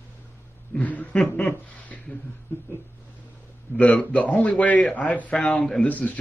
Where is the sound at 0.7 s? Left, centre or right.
Left.